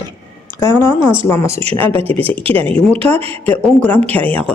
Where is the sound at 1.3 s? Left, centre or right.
Centre.